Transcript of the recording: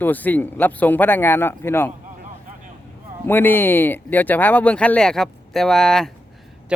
ตู้ซิ่งรับส่งพนักงานเนาะพี่น้อง มื้อนี้เดี๋ยวจะพามาเบิ่งคันแรกครับ แต่ว่า